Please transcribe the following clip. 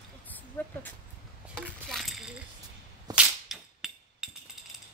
Let's rip up two crackers.